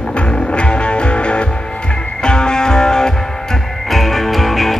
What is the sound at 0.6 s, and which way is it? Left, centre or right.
Music, left.